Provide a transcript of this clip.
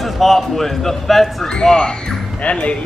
Is hot, boys. The fence is hot. And ladies.